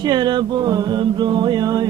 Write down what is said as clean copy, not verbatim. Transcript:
Yere bu ömrü oy oy.